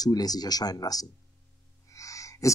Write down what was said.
Zulässig erscheinen lassen. Es.